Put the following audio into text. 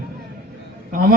আমার।